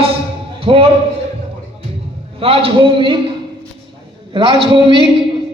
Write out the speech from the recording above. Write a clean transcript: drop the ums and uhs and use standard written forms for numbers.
4 Raj Bhowmik. Raj Bhowmik.